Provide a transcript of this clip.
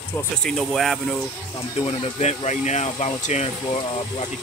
1216 Noble Avenue. I'm doing an event right now, volunteering for Baraki.